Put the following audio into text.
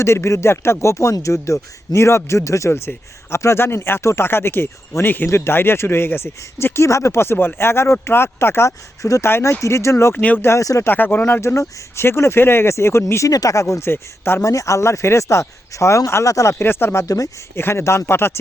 হিন্দুদের বিরুদ্ধে একটা গোপন যুদ্ধ, নীরব যুদ্ধ চলছে। আপনারা জানেন, এত টাকা দেখে অনেক হিন্দুর ডায়রিয়া শুরু হয়ে গেছে যে কিভাবে পসিবল 11 ট্রাক টাকা। শুধু তাই নয়, 30 জন লোক নিয়োগ দেওয়া হয়েছিল টাকা গণনার জন্য, সেগুলো ফেল হয়ে গেছে। এখন মেশিনে টাকা গুনছে। তার মানে আল্লাহর ফেরেস্তা, স্বয়ং আল্লাহ তাআলা ফেরেস্তার মাধ্যমে এখানে দান পাঠাচ্ছে।